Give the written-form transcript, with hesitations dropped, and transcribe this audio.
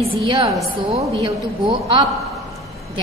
Is here, so we have to go up.